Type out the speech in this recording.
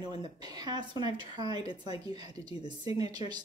know in the past when I've tried, it's like you had to do the signature.